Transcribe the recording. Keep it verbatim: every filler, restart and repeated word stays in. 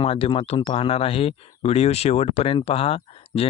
माध्यमातून पाहणार आहे. व्हिडिओ शेवटपर्यंत पहा. जे.